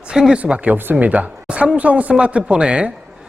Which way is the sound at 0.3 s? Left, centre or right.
Right.